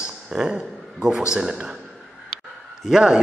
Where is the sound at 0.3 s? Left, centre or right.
Centre.